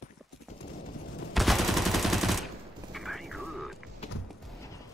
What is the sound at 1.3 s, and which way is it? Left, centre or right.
Machine gun, centre.